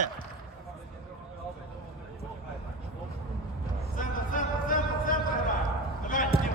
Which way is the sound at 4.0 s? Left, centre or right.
Left.